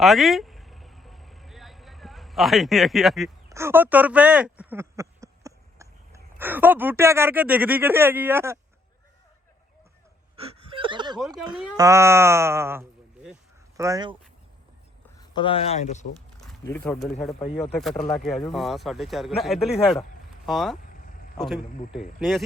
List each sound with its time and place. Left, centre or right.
0.0 s vehicle: centre
3.5 s speech: centre
10.3 s a sound: right
11.8 s speech: centre
15.2 s speech: centre
16.6 s speech: centre